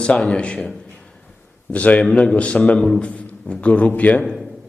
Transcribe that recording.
Się wzajemnego samemu lub w grupie.